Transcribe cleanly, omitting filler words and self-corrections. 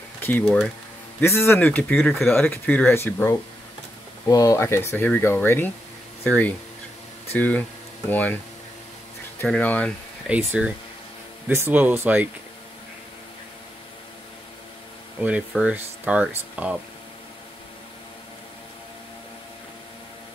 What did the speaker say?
Keyboard. This is a new computer because the other computer actually broke. Well, okay, so here we go. Ready? 3, 2, 1. Turn it on. Acer. This is what it looks like when it first starts up.